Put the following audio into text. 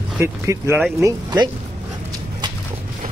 फिर लड़ाई नहीं नहीं।